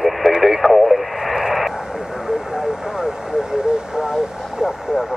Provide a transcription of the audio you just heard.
BD calling. This is VK 5 Juliet X-ray, just south of